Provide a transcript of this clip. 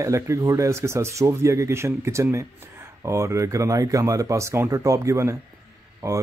Electric hood है, इसके साथ स्टोव दिया गया किचन में, और ग्रेनाइट का हमारे पास counter top given है। और।